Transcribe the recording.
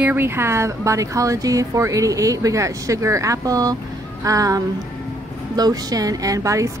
Here we have Bodycology 488. We got sugar apple, lotion, and body